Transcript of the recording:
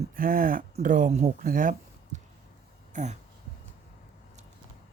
5 รอง 6 นะครับ